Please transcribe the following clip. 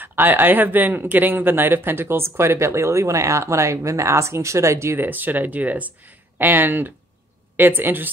I have been getting the Knight of Pentacles quite a bit lately when I'm asking, should I do this? Should I do this? And it's interesting.